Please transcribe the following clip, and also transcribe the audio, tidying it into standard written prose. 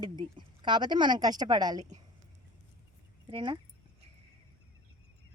కాకపోతే మనం కష్టపడాలి, సరేనా?